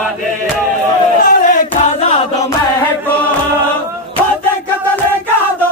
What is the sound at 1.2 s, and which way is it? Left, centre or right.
Battle cry, left.